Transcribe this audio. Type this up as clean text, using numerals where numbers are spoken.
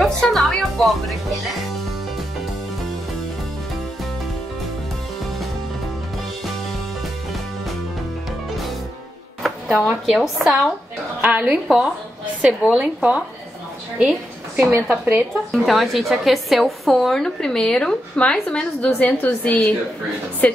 Profissional em abóbora aqui, né? Então aqui é o sal, alho em pó, cebola em pó e pimenta preta. Então a gente aqueceu o forno primeiro, mais ou menos 270